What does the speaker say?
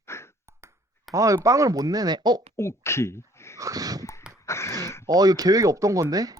아, 이거 빵을 못 내네. 어? 오케이. 어, 이거 계획이 없던 건데?